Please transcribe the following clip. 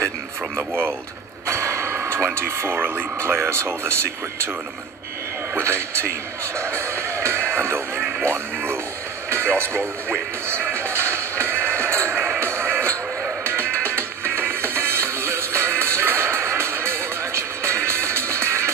Hidden from the world, 24 elite players hold a secret tournament with 8 teams and only one rule. Oscar wins.